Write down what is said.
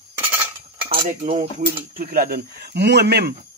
Avèk non tou ekri ladan l. Mwen menm.